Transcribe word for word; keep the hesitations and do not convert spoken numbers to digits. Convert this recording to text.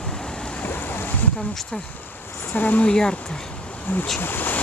Потому что все равно ярко очень.